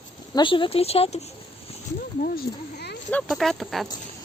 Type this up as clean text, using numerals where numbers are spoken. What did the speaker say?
Може виключати? Ну, може. Ну, пока-пока.